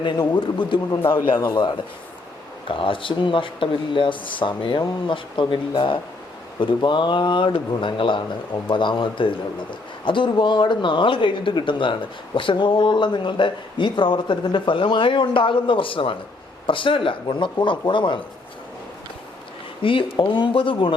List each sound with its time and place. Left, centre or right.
0.3 s a man's voice: left
2.6 s speech: left
19.8 s speech: left